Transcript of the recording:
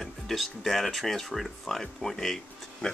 Disk data transfer rate of 5.8.